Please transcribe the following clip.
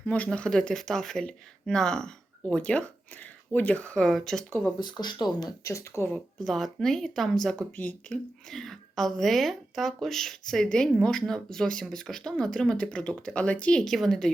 Можна ходити в Тафель на одяг. Одяг частково безкоштовно, частково платний, там за копійки. Але також в цей день можна зовсім безкоштовно отримати продукти, але ті, які вони дають.